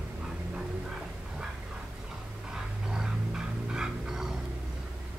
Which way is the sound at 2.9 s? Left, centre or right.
Centre.